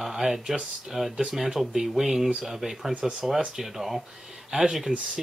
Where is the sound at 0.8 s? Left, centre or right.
Centre.